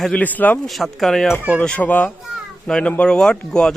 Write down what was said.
জাহিদুল ইসলাম, সাতকানিয়া পৌরসভা 9 নম্বর ওয়ার্ড, গোয়া।